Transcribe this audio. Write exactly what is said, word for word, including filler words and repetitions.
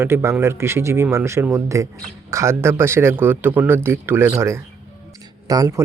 বাংলার কৃষিজীবী মানুষের মধ্যে খাদ্যাভ্যাসের এক গুরুত্বপূর্ণ দিক তুলে ধরে। তাল ফল।